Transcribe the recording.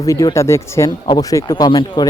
ভিডিওটা দেখছেন অবশ্যই একটু কমেন্ট করে।